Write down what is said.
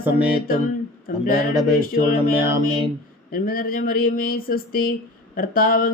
സമയത്തും തമ്പുരാനോട് അപേക്ഷിച്ചുകൊള്ളണമേ. ആമേൻ. നന്മ നിറഞ്ഞ മറിയമേ സ്വസ്തി, കർത്താവ്.